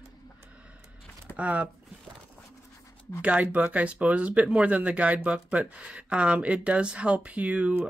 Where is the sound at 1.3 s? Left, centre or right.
Right.